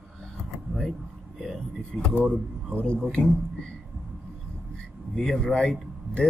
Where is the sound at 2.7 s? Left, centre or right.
Left.